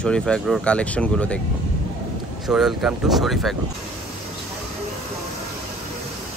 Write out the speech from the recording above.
শরীফ অ্যাগ্রোর কালেকশনগুলো দেখব। Welcome to Sharif Agro.